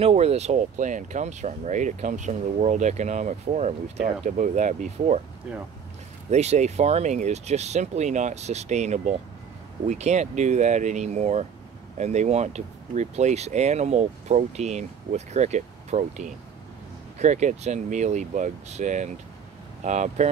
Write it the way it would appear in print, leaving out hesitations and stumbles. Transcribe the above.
Know where this whole plan comes from, right? It comes from the World Economic Forum. We've talked about that before. Yeah. They say farming is just simply not sustainable. We can't do that anymore. And they want to replace animal protein with cricket protein. Crickets and mealybugs. And apparently